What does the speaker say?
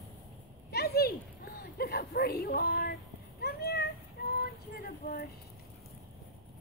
Desi! Look how pretty you are. Come here. Don't chew the bush.